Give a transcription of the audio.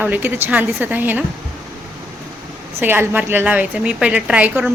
लावले, किती छान दिसत आहे ना. सगळे अलमारीला लावायचं. मी पहिले ट्राय करून.